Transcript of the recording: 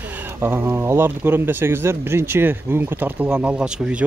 Аларды көрөм десеңиздер, биринчи бүгүнкү тартылган алгачкы видео.